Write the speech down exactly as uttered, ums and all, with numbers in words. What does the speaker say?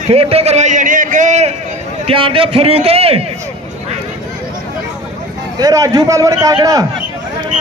Photo करवाई जानी है एक, ध्यान दियो फरूक ते राजू पहलवान कांगड़ा।